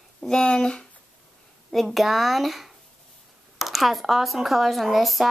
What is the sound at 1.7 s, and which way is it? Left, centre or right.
Speech, centre.